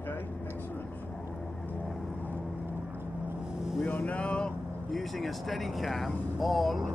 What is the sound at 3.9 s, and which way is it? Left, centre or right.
Vehicle, left.